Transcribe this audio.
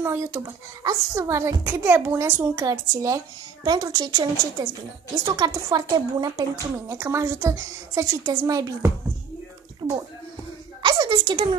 Nou YouTuber. Astăzi vă arăt cât de bune sunt cărțile pentru cei ce nu citesc bine. Este o carte foarte bună pentru mine, că mă ajută să citesc mai bine. Bun. Hai să deschidem.